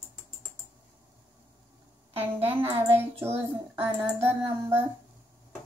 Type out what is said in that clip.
And then I will choose another number.